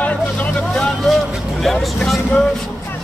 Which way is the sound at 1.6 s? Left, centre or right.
Centre.